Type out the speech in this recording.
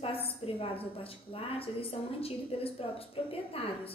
Espaços privados ou particulares, eles são mantidos pelos próprios proprietários.